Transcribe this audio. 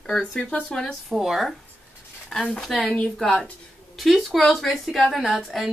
Or 3 plus 1 is 4. And then you've got 2 squirrels race to gather nuts and